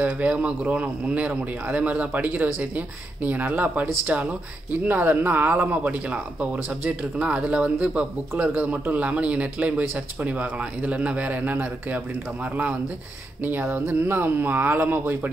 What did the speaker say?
வேகமாக முன்னேற முடியும். அதே மாதிரி தான் படிக்கிற விஷயத்தையும் நீங்கள் நல்லா படிச்சிட்டாலும் இன்னும் அதை இன்னும் ஆழமாக படிக்கலாம். இப்போ ஒரு சப்ஜெக்ட் இருக்குன்னா அதில் வந்து இப்போ புக்கில் இருக்கிறது மட்டும் இல்லாமல் நீங்கள் நெட்லேயும் போய் சர்ச் பண்ணி பார்க்கலாம், இதில் என்ன வேறு என்னென்ன இருக்குது அப்படின்ற மாதிரிலாம் வந்து நீங்கள் அதை வந்து இன்னும் ஆழமாக போய்.